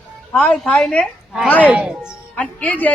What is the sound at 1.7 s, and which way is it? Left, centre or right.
Speech, centre.